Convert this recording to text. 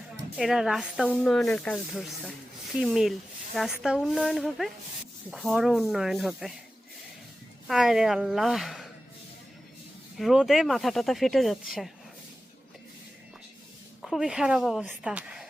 এরা রাস্তা উন্নয়নের কাজ ধরছে, কি মিল! রাস্তা উন্নয়ন হবে, ঘরও উন্নয়ন হবে। আরে আল্লাহ, রোদে মাথা টাথা ফেটে যাচ্ছে, খুবই খারাপ অবস্থা।